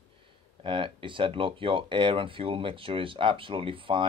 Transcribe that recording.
He said, look, your air and fuel mixture is absolutely fine.